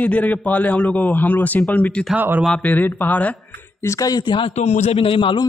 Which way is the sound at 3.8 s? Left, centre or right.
Left.